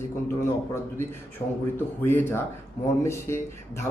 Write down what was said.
যে কোনো ধরনের অপরাধ যদি সংঘটিত হয়ে যা মর্মে সে ধারা।